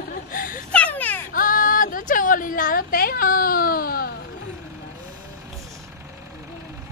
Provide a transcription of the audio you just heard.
Tub Tsheej ua li las rau peb ho.